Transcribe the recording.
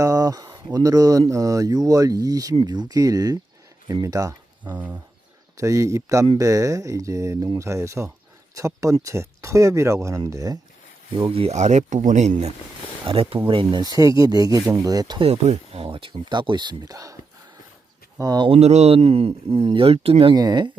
오늘은 6월 26일입니다. 저희 잎담배 이제 농사에서 첫 번째 토엽이라고 하는데, 여기 아랫부분에 있는 3개, 4개 정도의 토엽을 지금 따고 있습니다. 오늘은 12명의